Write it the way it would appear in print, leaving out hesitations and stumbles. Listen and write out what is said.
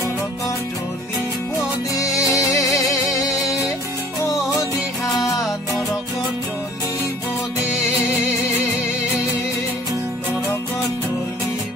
নৰকত জ্বলিব দে, অ দেহা নৰকত জ্বলিব দে, নৰকত জ্বলিব।